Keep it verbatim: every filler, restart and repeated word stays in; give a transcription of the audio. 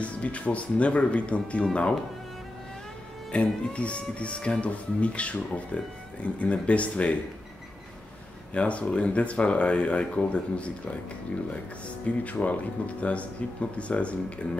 Which was never written till now, and it is it is kind of mixture of that in, in the best way. Yeah, so and that's why I, I call that music like really like spiritual, hypnotize, hypnotizing and.